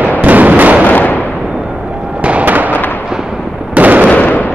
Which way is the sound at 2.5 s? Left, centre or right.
Right.